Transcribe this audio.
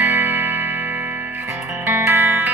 (no speech)